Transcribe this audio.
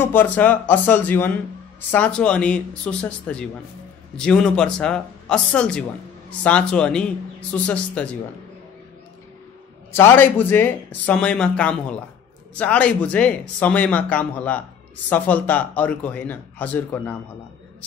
पर्छ असल जीवन, साँचो अनि सुस्वस्थ जीवन। जिउनु पर्छ असल जीवन, साँचो अनि सुस्वस्थ जीवन। चाँडै बुझे समयमा काम होला, चाँडै बुझे समयमा काम होला, सफलता अरूको होइन हजुरको नाम होला।